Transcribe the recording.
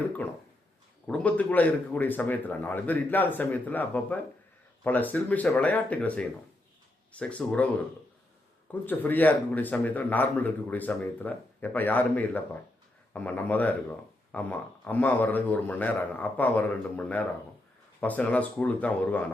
இருக்கணும். குடும்பத்துக்குள்ளே இருக்கக்கூடிய சமயத்தில், 4 பேர் இல்லாத சமயத்தில் அப்பப்போ பல சில்மிஷ விளையாட்டுகளை செய்யணும். செக்ஸ் உறவு கொஞ்சம் ஃப்ரீயாக இருக்கக்கூடிய சமயத்தில், நார்மல் இருக்கக்கூடிய சமயத்தில், எப்போ யாருமே இல்லைப்பா, ஆமாம் நம்ம தான் இருக்கிறோம், ஆமாம் அம்மா வர்றதுக்கு 1 மணி நேரம் ஆகும், அப்பா வர 2 மணி நேரம் ஆகும், பசங்கள்லாம் ஸ்கூலுக்கு தான் வருவாங்க.